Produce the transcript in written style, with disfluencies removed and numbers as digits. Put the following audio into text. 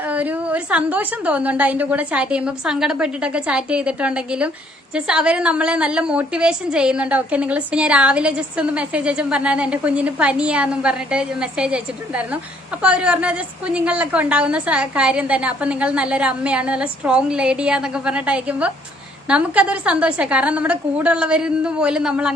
ഒരു സന്തോഷം തോന്നുന്നുണ്ട് അതിന്റെ കൂടെ ചാറ്റ് ചെയ്യുമ്പോൾ. സങ്കടപ്പെട്ടിട്ടൊക്കെ ചാറ്റ് ചെയ്തിട്ടുണ്ടെങ്കിലും ജസ്റ്റ് അവർ നമ്മളെ നല്ല മോട്ടിവേഷൻ ചെയ്യുന്നുണ്ട്. ഓക്കെ, നിങ്ങൾ ഞാൻ രാവിലെ ജസ്റ്റ് ഒന്ന് മെസ്സേജ് അയച്ചും പറഞ്ഞായിരുന്നു എന്റെ കുഞ്ഞിന് പനിയാന്നും പറഞ്ഞിട്ട് മെസ്സേജ് അയച്ചിട്ടുണ്ടായിരുന്നു. അപ്പോൾ അവർ പറഞ്ഞു ജസ്റ്റ് കുഞ്ഞുങ്ങളിലൊക്കെ ഉണ്ടാകുന്ന കാര്യം തന്നെ, അപ്പം നിങ്ങൾ നല്ലൊരു അമ്മയാണ്, നല്ല സ്ട്രോങ് ലേഡിയാന്നൊക്കെ പറഞ്ഞിട്ട് അയക്കുമ്പോൾ നമുക്കതൊരു സന്തോഷമാണ്. കാരണം നമ്മുടെ കൂടെ ഉള്ളവരിന്ന് പോലും നമ്മൾ.